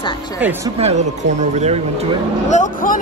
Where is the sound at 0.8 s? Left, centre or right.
Centre.